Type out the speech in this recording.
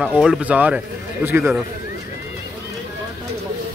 Old बाज़ार है उसकी तरफ।